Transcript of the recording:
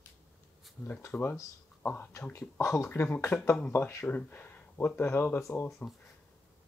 Electabuzz. Oh, Chunky. Oh, look at him looking at the mushroom. What the hell? That's awesome.